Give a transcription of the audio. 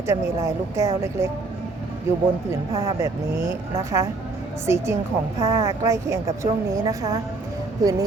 จะมีลายลูกแก้วเล็กๆ อยู่บนผืนผ้าแบบนี้นะคะ สีจริงของผ้าใกล้เคียงกับช่วงนี้นะคะ ผืนนี้